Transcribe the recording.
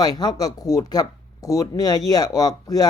เฮาก็ขูดครับ ขูดเนื้อเยื่อออกเพื่